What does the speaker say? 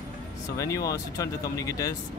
So when you want to switch on the communicators,